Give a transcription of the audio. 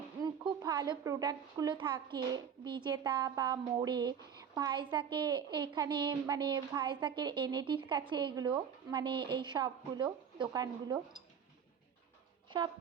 খুব ভালো প্রোডাক্টগুলো থাকে বিজেতা বা মোড়ে ভাইজাকে এখানে মানে ভাইজাকের এনএডির কাছে এগুলো মানে এই সবগুলো দোকানগুলো সব।